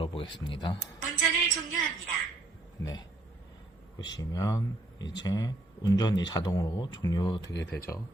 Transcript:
보겠습니다. 운전을 종료합니다. 네, 보시면 이제 운전이 자동으로 종료되게 되죠.